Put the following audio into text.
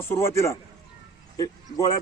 सुरुवातीला गोळ्या.